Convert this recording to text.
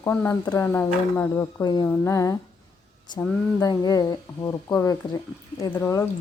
ನಂತರ ನಾವೇನು ಮಾಡಬೇಕು, ಇವನ್ನ ಚಂದಂಗೆ ಹುರ್ಕೋಬೇಕ್ರಿ. ಇದ್ರೊಳಗೆ.